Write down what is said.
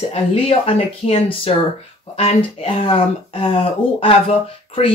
A Leo and a Cancer, and whoever created.